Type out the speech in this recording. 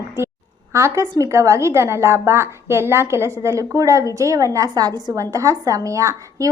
ಆಕಸ್ಮಿಕವಾಗಿ ಧನಲಾಭ, ಎಲ್ಲ ಕೆಲಸದಲ್ಲೂ ಕೂಡ ವಿಜಯವನ್ನು ಸಾಧಿಸುವಂತಹ ಸಮಯ.